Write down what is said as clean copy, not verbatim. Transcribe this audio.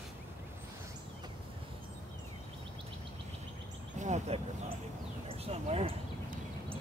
I think there might be one in there somewhere.